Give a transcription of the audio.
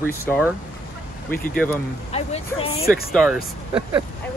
Every star, we could give them 6 stars.